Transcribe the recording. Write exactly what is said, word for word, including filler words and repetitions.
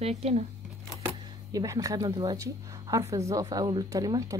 ساكنة. يبقى إحنا خدنا دلوقتي حرف الظاء في أول الكلمة.